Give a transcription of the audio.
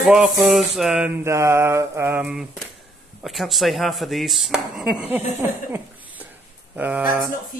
Waffles and I can't say half of these. That's not for